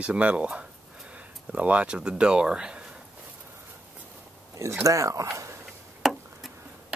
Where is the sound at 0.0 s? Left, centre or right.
Right.